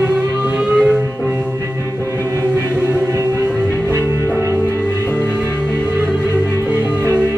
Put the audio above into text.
(no speech)